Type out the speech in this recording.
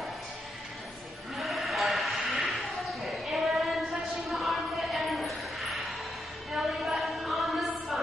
Let's make another 1, 2, good. And touching the armpit and belly button on the spine.